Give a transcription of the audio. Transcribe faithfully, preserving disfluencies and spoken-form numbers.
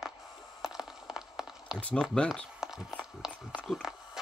It's not bad. It's, it's, it's good.